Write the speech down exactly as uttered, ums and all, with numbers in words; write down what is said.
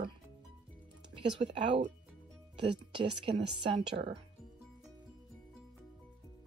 Because without the disc in the center,